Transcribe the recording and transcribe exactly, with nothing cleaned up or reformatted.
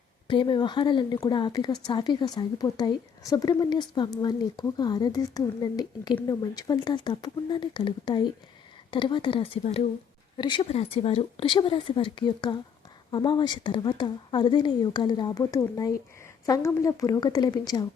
ప్రేమ వ్యవహారాలన్నీ కూడా ఆపిగా సాఫీగా సాగిపోతాయి. సుబ్రహ్మణ్య స్వామి వారిని ఎక్కువగా ఆరాధిస్తూ ఉండండి. ఇంకెన్నో మంచి ఫలితాలు తప్పకుండానే కలుగుతాయి. తర్వాత రాశివారు వృషభ రాశివారు. వృషభ రాశి వారికి యొక్క అమావాస్య తర్వాత అరుదైన యోగాలు రాబోతూ ఉన్నాయి. సంఘంలో పురోగతి లభించే.